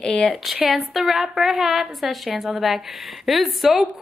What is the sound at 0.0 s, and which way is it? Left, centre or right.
Speech, left.